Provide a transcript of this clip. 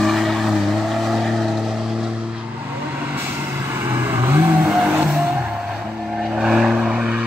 (no speech)